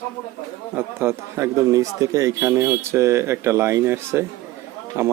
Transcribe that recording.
অর্থাৎ একদম নিচ থেকে এখানে হচ্ছে একটা লাইন আসছে। আমার।